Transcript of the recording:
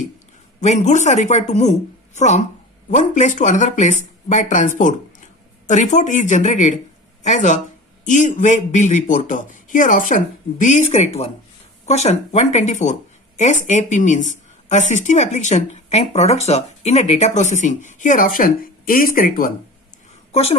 When goods are required to move from one place to another place by transport, a report is generated as a e-way bill report. Here option B is correct one. Question 124. SAP means a system application and products in a data processing. Here option A is correct one. Question